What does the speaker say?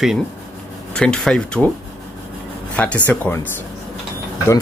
Between 25 to 30 seconds. Don't